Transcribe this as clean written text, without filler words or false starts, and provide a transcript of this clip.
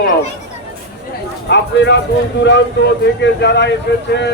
আপনারা দূর দূরান্ত থেকে যারা এসেছেন।